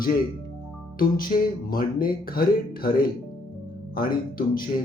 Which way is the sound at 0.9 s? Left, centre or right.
Left.